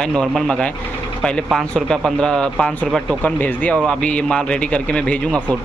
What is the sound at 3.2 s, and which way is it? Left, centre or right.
Speech, left.